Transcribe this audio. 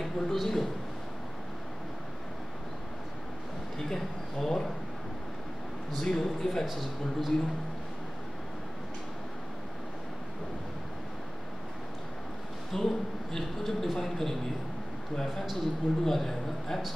Equal to 0, ठीक है, और 0 if x is equal to 0। तो इसको जब डिफाइन करेंगे तो f x is equal to आ जाएगा x।